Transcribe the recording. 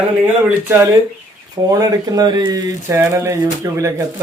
കാരണം നിങ്ങൾ വിളിച്ചാല് ഫോൺ എടുക്കുന്നവർ ഈ ചാനൽ യൂട്യൂബിലൊക്കെ എത്ര